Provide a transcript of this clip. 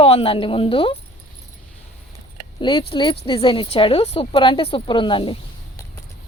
బాగుందండి. ముందు leaps leaps design ఇచ్చాడు. సూపర్ అంటే సూపర్ ఉందండి.